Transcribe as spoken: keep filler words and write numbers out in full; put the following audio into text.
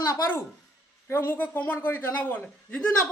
নাপাৰোঁ, তেওঁ মোক কমেণ্ট কৰি জনাব। যদি নাপাৰোঁ।